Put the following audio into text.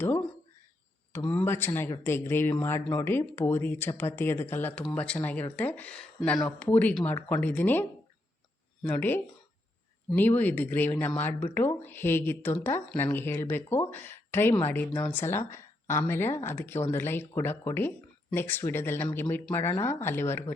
ಇದು ತುಂಬ ಚೆನ್ನಾಗಿರುತ್ತೆ ಗ್ರೇವಿ ಮಾಡಿ ನೋಡಿ. ಪೂರಿ, ಚಪಾತಿ ಅದಕ್ಕೆಲ್ಲ ತುಂಬ ಚೆನ್ನಾಗಿರುತ್ತೆ. ನಾನು ಪೂರಿಗೆ ಮಾಡ್ಕೊಂಡಿದ್ದೀನಿ ನೋಡಿ. ನೀವು ಇದು ಗ್ರೇವಿನ ಮಾಡಿಬಿಟ್ಟು ಹೇಗಿತ್ತು ಅಂತ ನನಗೆ ಹೇಳಬೇಕು. ಟ್ರೈ ಮಾಡಿದ್ನ ಒಂದು ಸಲ. ಆಮೇಲೆ ಅದಕ್ಕೆ ಒಂದು ಲೈಕ್ ಕೂಡ ಕೊಡಿ. ನೆಕ್ಸ್ಟ್ ವೀಡಿಯೋದಲ್ಲಿ ನಮಗೆ ಮೀಟ್ ಮಾಡೋಣ. ಅಲ್ಲಿವರೆಗೂ.